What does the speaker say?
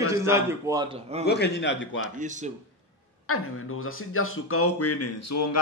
Nzagikwata. Gwe kenyini agikwata. Yes. Anyway, ndowooza sijja sukkawo kweno ensonga.